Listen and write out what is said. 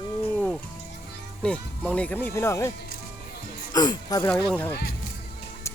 อ้ นี่หมองนี่ก็มีพี่น้องเอ้ย พาพี่น้องไปเบิ่งทางนี้